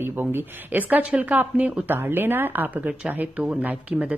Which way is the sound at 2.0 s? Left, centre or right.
Right.